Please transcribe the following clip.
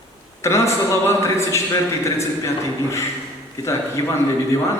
13 глава, 34 і 35 вірш. І так, Євангелія від Івана.